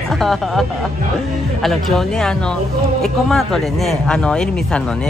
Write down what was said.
今日ね、エコマートでね、エルミさんのね、